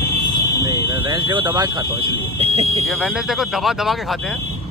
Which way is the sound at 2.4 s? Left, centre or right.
Right.